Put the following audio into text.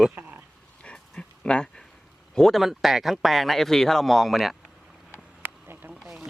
ค่ะ นะ โหแต่มันแตกทั้งแปลงนะ FC ถ้าเรามองมาเนี่ย แตกทั้งแปลง